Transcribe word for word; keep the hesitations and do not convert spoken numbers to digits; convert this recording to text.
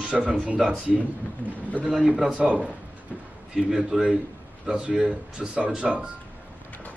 Szefem fundacji, będę dla niej pracował. W firmie, w której pracuję przez cały czas.